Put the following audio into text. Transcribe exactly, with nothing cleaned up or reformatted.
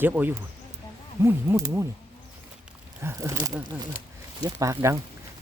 ก็บเอาอยู่พุ่น มุ่นมุ่นมุ่น เออเออเออเออเอออย่าปากดัง